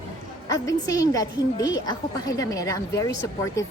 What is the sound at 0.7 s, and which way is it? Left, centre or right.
A woman's voice, centre.